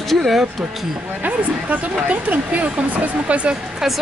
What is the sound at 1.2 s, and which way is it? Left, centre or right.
Speech, right.